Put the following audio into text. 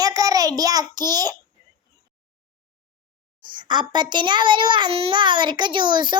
ഒക്കെ റെഡിയാക്കി. അപ്പത്തിന് അവർ വന്നു. അവർക്ക് ജ്യൂസും.